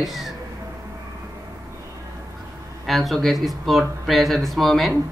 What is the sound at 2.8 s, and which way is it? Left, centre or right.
Speech, centre.